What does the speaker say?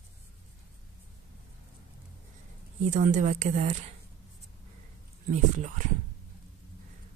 Y dónde va a quedar mi flor.